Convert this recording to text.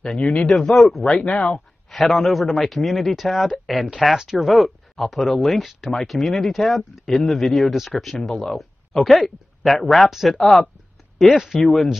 Then you need to vote right now. Head on over to my community tab and cast your vote. I'll put a link to my community tab in the video description below. Okay, that wraps it up. If you